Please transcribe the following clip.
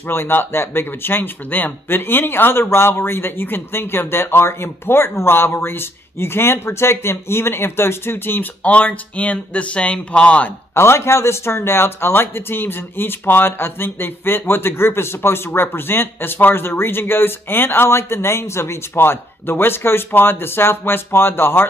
Really not that big of a change for them. But any other rivalry that you can think of that are important rivalries, you can protect them even if those two teams aren't in the same pod. I like how this turned out. I like the teams in each pod. I think they fit what the group is supposed to represent as far as their region goes, and I like the names of each pod. The West Coast pod, the Southwest pod, the